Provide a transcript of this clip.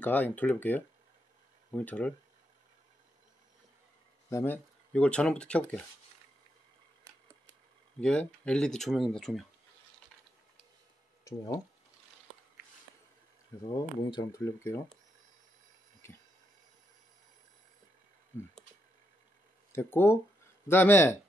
그러니까 돌려볼게요. 모니터를. 그 다음에 이걸 전원부터 켜볼게요. 이게 LED 조명입니다. 조명. 조명. 그래서 모니터 한번 돌려볼게요. 이렇게. 됐고, 그 다음에